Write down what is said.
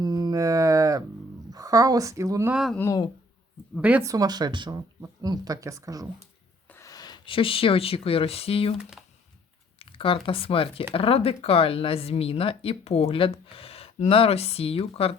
Хаос і луна, ну, бред сумасшедшего. Ну, так я скажу. Що ще очікує Росію? Карта смерті. Радикальна зміна і погляд на Росію. Карта.